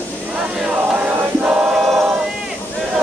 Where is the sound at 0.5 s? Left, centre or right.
Centre.